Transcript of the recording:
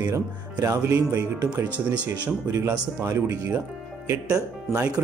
നേരം രാവിലെയും വൈകിട്ടും കഴിച്ചതിന് ശേഷം ഒരു ഗ്ലാസ് പാല് കുടിക്കുക. 8. നായ്ക്കുരണ.